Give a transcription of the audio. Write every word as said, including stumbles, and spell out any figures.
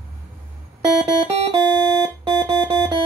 (no speech)